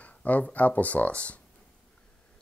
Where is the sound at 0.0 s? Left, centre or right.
Left.